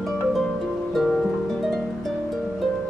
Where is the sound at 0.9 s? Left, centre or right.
Centre.